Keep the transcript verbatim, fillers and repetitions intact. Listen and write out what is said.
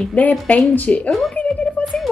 De repente, eu não queria que ele fosse